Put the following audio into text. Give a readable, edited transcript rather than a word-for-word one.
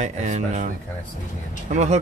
And Especially kind of see the interior. I'm gonna hook.